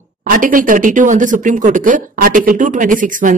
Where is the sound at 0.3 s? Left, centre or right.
Right.